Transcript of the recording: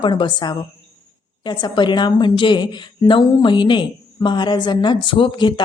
आपण बसावं. याचा परिणाम म्हणजे 9 महिने महाराजांना झोप घेता.